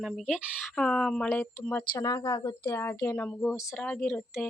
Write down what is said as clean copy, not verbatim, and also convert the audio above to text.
ನಮಗೆ ಮಳೆ ತುಂಬ ಚೆನ್ನಾಗಾಗುತ್ತೆ, ಹಾಗೆ ನಮಗೂ ಹಸ್ರಾಗಿರುತ್ತೆ.